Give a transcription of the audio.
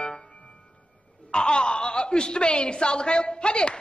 Aa, üstüme iyilik sağlık ayol. Hadi.